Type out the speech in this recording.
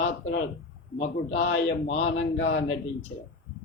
పాత్రలు మకుటాయమానంగా నటించారు.